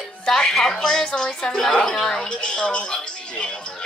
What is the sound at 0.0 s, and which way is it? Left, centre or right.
Speech, centre.